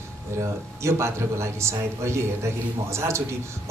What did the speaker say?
र यो पात्रको लागि सायद अहिले हेर्दाखेरि म हजारचोटि।